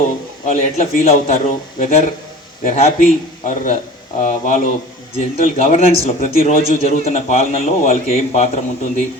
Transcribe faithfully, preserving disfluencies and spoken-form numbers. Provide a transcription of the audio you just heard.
వాళ్ళు ఎట్లా ఫీల్ అవుతారు, whether they're happy or వాళ్ళు జనరల్ గవర్నెన్స్లో ప్రతిరోజు జరుగుతున్న పాలనలో వాళ్ళకి ఏం పాత్ర ఉంటుంది.